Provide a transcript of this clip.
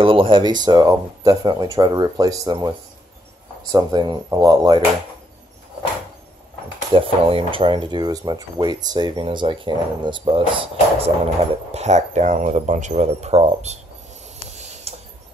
A little heavy, so I'll definitely try to replace them with something a lot lighter. Definitely am trying to do as much weight saving as I can in this bus, because I'm going to have it packed down with a bunch of other props.